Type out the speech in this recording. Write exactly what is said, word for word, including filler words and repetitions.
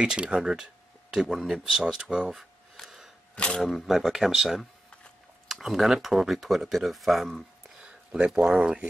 B two hundred Deepwater Nymph size twelve, um, made by Kamasan. I'm going to probably put a bit of um, lead wire on here.